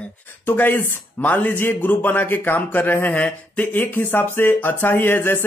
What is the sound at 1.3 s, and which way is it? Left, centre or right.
A man's voice, left.